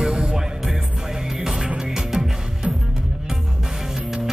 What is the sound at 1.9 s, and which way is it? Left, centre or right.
Music, centre.